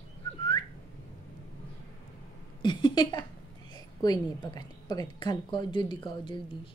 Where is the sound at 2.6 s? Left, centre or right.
Centre.